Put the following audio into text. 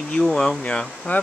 You now.